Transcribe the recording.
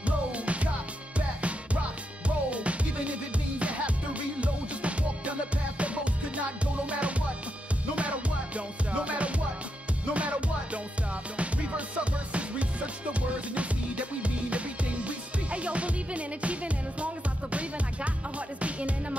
Low, cock, back, rock, roll. Even if it means you have to reload, just to walk down the path that most could not go, no matter what, no matter what, don't stop, no matter what, no matter what, don't stop. Reverse our verses, research the words, and you'll see that we mean everything we speak. Hey yo, believing and achieving, and as long as I'm still breathing, I got a heart that's beating and I'm